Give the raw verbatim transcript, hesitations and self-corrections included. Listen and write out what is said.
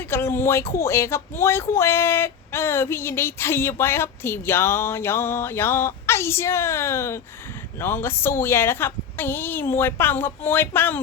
กับมวยคู่เอกครับ มวยคู่เอก เออ พี่ยินดีถีบไปครับ ถีบยอยอยอไอเชอ น้องก็สู้ใหญ่แล้วครับนี่มวยปั้มครับมวยปั้ม